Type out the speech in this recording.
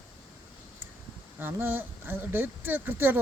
അന്ന് ഡേറ്റ് കൃത്യമായിട്ട്.